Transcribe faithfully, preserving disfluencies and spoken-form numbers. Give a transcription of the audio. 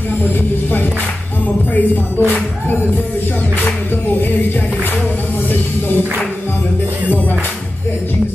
I'ma do this right now. I'ma praise my Lord, cause his love is sharper than a double-edged jagged sword. I'ma let you know what's going on and let you know right now that Jesus.